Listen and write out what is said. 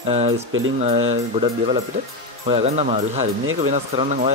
Spelling ගොඩක් දේවල් අපිට හොයාගන්න අමාරුයි. හරි, මේක වෙනස් කරන්න ඔයා.